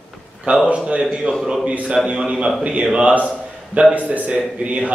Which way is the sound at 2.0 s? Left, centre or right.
Right.